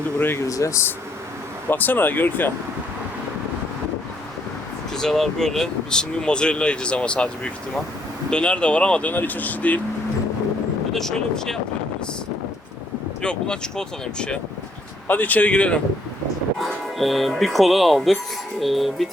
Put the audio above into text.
Şimdi buraya gireceğiz. Baksana Görkem. Pizzalar böyle. Biz şimdi mozzarella yiyeceğiz ama sadece büyük ihtimal. Döner de var ama döner iç açıcı değil. Ya da şöyle bir şey yapabiliriz. Yok, bunlar çikolatalıymış ya. Hadi içeri girelim. Bir kola aldık. Bir